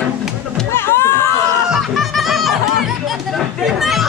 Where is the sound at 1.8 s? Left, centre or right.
Centre.